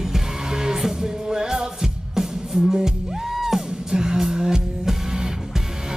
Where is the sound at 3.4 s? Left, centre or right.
Centre.